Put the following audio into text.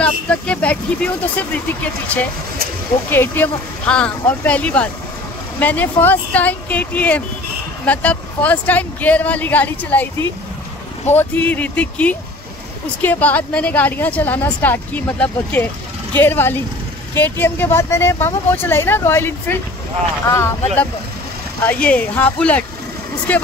अब तक के बैठी भी हूँ तो सिर्फ ऋतिक के पीछे, वो KTM। हाँ, और पहली बार मैंने first time KTM, मतलब first time gear वाली गाड़ी चलाई थी, वो थी ऋतिक की। उसके बाद मैंने गाड़ियाँ चलाना स्टार्ट की, मतलब के गियर वाली। KTM के बाद मैंने मामा वो चलाई ना रॉयल इनफील्ड, हाँ मतलब ये हाँ बुलेट। उसके।